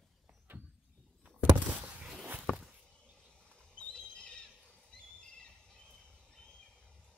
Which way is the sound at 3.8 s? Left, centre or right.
Centre.